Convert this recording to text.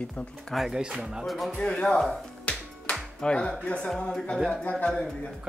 Tanto carregar isso danado. Foi bom que eu já, ó. Garanti a semana de academia.